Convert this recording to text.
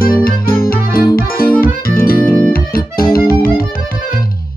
(no speech)